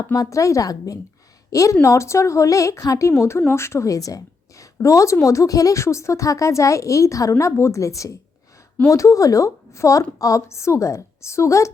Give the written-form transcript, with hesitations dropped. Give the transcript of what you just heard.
তাপমাত্রায় রাখবেন। এর নড়চড় হলে খাঁটি মধু নষ্ট হয়ে যায়। রোজ মধু খেলে সুস্থ থাকা যায়, এই ধারণা বদলেছে। মধু হলো form of sugar. Sugar.